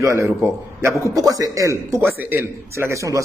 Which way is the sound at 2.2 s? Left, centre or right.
Right.